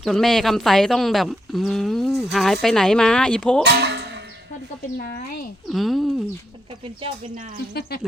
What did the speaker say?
จนแม่คำใสต้องแบบหายไปไหนมาอีโพ เพิ่นก็เป็นนาย อืม มันก็เป็นเจ้าเป็นนาย